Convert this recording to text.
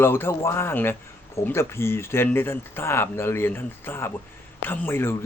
เราถ้าว่างนะผมจะ present ให้ท่านทราบนะเรียนท่านทราบว่าทำไมเรา